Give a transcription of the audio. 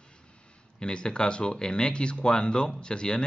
En este caso en X, cuando se hacía en